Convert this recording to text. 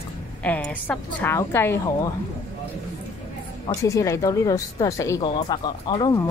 濕炒雞河啊！我次次嚟到呢度都係食呢個，我發覺我都唔。